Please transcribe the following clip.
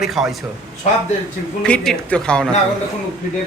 খাওয়াইছো? সব দিচ্ছি। ফিট টিট তো খাওয়া না। না, কোনো ফিডের।